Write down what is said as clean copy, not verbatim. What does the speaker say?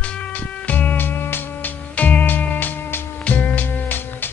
(no speech)